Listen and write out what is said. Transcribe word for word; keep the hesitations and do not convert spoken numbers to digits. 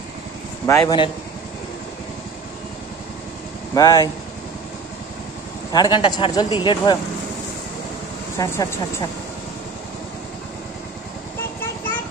By भनेर by. छाड घन्टा छाड, जल्दी लेट भयो। छाड छाड छाड छाड।